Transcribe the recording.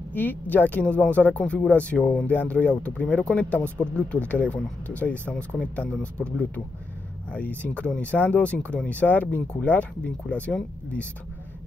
Y ya aquí nos vamos a la configuración de Android Auto. Primero conectamos por Bluetooth el teléfono. Entonces ahí estamos conectándonos por Bluetooth. Ahí sincronizando, sincronizar, vincular, vinculación, listo.